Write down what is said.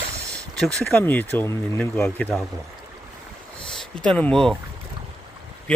적색감이 좀 있는 것 같기도 하고, 일단은 뭐.